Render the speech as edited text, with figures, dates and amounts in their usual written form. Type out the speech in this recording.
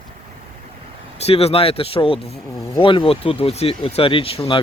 Всі ви знаєте, що от в Volvo тут оця річ, вона.